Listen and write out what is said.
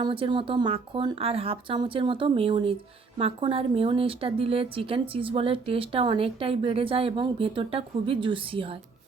চামচের মতো মাখন আর হাফ চামচের মতো মেয়োনিজ। মাখন আর মেয়োনিজটা দিলে চিকেন চিজ বলের টেস্টটা অনেকটাই বেড়ে যায় এবং ভেতরটা খুবই জুসি হয়।